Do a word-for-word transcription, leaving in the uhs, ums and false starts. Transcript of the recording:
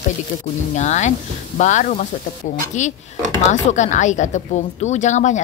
Dia kekuningan, baru masuk tepung, okey. Masukkan air kat tepung tu, jangan banyak.